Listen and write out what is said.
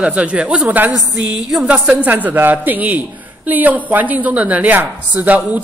的正确。为什么答案是 C？因为我们知道生产者的定义，利用环境中的能量，使得无。